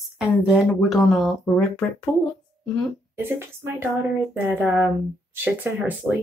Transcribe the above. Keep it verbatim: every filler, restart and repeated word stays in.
And then we're gonna rip, rip pool. Mm-hmm. Is it just my daughter that um shits in her sleep?